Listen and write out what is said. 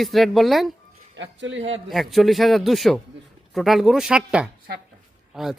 Rate বললেন? 41,200। 41,200। Total গরু 60টা। 60টা। আচ্ছা।